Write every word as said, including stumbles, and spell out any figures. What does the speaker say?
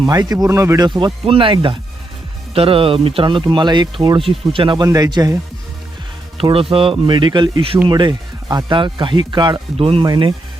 माहितीपूर्ण व्हिडिओसोबत पुन्हा एकदा. तर अ, मित्रांनो, तुम्हाला एक थोडीशी सूचना पण द्यायची आहे. थोडंसं मेडिकल इश्यूमुळे आता काही काळ, दोन महिने.